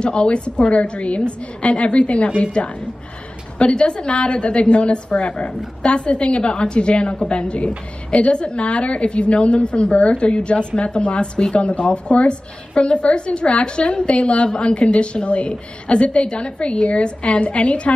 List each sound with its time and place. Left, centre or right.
0.0 s a woman's voice: left